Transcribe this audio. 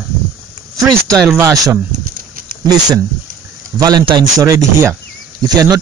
Freestyle version. Listen, Valentine's already here. If you are not